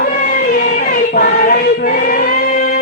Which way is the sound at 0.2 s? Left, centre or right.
Left.